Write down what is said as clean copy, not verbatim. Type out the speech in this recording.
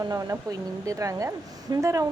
உடனே போய் நின்றுடுறாங்க. இந்த ரவுண்ட்.